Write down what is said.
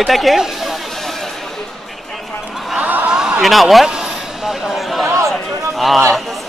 That game? You're not what? Ah.